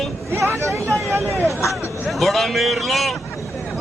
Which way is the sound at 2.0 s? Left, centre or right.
Centre.